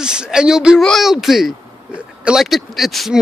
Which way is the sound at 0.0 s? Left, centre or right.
Centre.